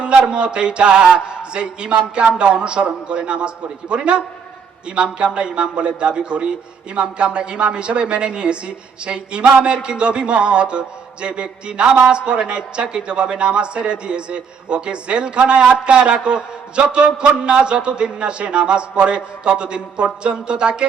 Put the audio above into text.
মত এইটা যে ইমামকে আমরা অনুসরণ করে নামাজ পড়ি, কি পড়ি না? ইমামকে আমরা ইমাম বলে দাবি করি, ইমামকে আমরা ইমাম হিসেবে মেনে নিয়েছি। সেই ইমামের কিন্তু অভিমত, যে ব্যক্তি নামাজ পড়ে না, ইচ্ছাকৃতভাবে নামাজ ছেড়ে দিয়েছে, ওকে জেলখানায় আটকায় রাখো, যতক্ষণ না যতদিন না সে নামাজ পড়ে ততদিন পর্যন্ত তাকে।